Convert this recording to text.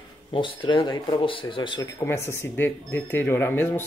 Mostrando aí para vocês, ó, isso aqui começa a se deteriorar, mesmo.